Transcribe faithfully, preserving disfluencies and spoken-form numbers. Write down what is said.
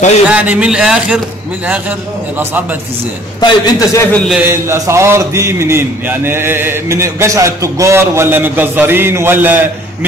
طيب. يعني من الآخر من الآخر الأسعار بقت في الزيادة. طيب انت شايف ال- الأسعار دي منين؟ يعني من جشع التجار ولا من الجزارين ولا؟